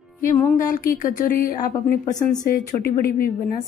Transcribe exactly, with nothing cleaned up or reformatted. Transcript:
ये मूंग दाल की कचौरी आप अपनी पसंद से छोटी बड़ी भी बना।